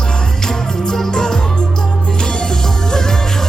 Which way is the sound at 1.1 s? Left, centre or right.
Centre.